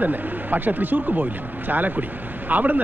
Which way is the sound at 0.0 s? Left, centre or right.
Right.